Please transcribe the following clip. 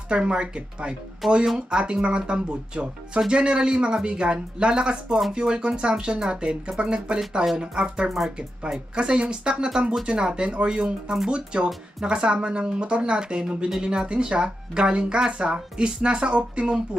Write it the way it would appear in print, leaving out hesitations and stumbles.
Aftermarket pipe o yung ating mga tambucho. So generally mga bigan, lalakas po ang fuel consumption natin kapag nagpalit tayo ng aftermarket pipe. Kasi yung stock na tambucho natin or yung tambucho na kasama ng motor natin nung binili natin siya galing kasa is nasa optimum po.